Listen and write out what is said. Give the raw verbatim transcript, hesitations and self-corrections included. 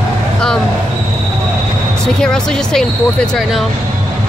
Um, so we can't wrestle, just taking forfeits right now.